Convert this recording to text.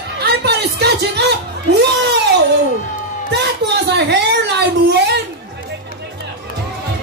Ipan is catching up. Whoa! That was a hairline win!